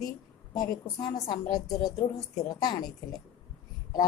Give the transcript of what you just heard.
ଭାବେ କୁଷାଣ ସାମ୍ରାଜ୍ୟର ଦୃଢ଼ ସ୍ଥିରତା ଆଣିଥିଲେ।